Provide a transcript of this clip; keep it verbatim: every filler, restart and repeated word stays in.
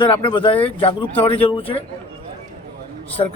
આપણે બધાએ જાગૃત થવાની જરૂર છે. સરકાર.